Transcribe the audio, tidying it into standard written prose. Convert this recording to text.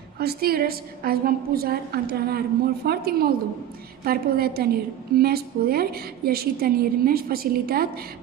Els tigres es van posar a entrenar molt fort i molt dur per poder tenir més poder i així tenir més facilitat.